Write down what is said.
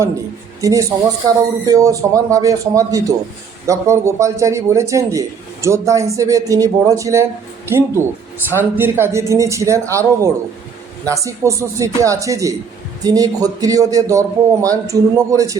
হননি, তিনি সংস্কারক রূপেও সমানভাবে সমাদৃত। ডক্টর গোপালচারী বলেছেন যে যোদ্ধা হিসেবে তিনি বড় ছিলেন, কিন্তু শান্তির কাজে তিনি ছিলেন আরও বড়। নাসিক প্রশস্তিতে আছে যে তিনি ক্ষত্রিয়দের দর্প ও মান চূর্ণ করেছিলেন।